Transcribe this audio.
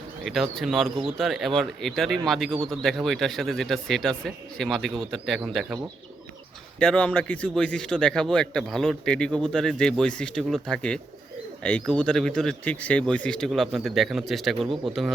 এটা হচ্ছে নর কবুতর। এবার এটারই মাদি কবুতর দেখাবো, এটার সাথে যেটা সেট আছে সে মাদি কবুতরটা এখন দেখাবো। এটারও আমরা কিছু বৈশিষ্ট্য দেখাবো। একটা ভালো টেডি কবুতরের যে বৈশিষ্ট্যগুলো থাকে এই কবুতরের ভিতরে ঠিক সেই বৈশিষ্ট্যগুলো আপনাদের দেখানোর চেষ্টা করব। প্রথমে।